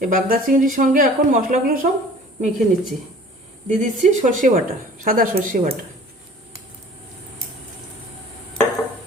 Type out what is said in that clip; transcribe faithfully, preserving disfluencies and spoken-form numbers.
এই বাগদা চিংড়ির সঙ্গে এখন মশলাগুলো সব মেখে নিচ্ছি। দিয়ে দিচ্ছি সর্ষে বাটা, সাদা সর্ষে বাটা।